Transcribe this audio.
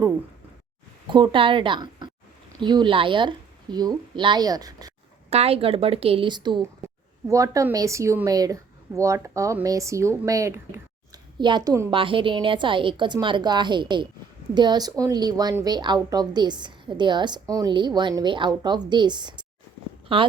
True. खोटारडा. You liar. You liar. काय गडबड केलीस तू? What a mess you made. What a mess you made. यातून बाहेर येण्याचा एकच मार्ग आहे. There's only one way out of this. There's only one way out of this. हा.